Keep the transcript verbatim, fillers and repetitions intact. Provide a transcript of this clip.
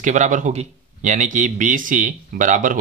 के बराबर होगी, यानी कि बी सी बराबर।